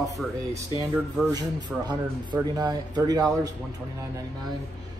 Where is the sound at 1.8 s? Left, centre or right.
Centre.